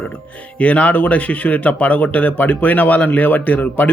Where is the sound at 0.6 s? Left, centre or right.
Left.